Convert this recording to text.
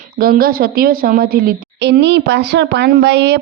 ગંગા સતીએ સમાધિ લીધી. એની પાછળ પાનબાઈએ.